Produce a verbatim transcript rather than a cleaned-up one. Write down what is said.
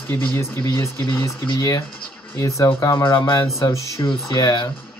Skibidi, skibidi, skibidi, skibidi. It's a cameraman of shoes, yeah.